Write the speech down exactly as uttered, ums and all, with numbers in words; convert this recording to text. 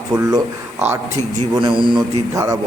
সাফল্য, আর্থিক জীবনে উন্নতির ধারা।